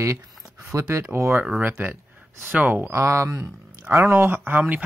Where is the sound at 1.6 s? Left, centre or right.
Right.